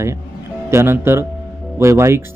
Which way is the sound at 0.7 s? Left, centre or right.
Right.